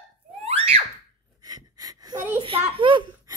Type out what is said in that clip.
Ready, stop.